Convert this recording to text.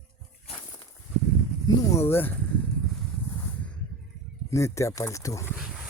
Ну, але не те пальто.